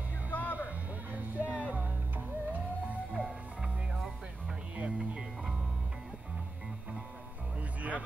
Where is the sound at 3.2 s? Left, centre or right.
Centre.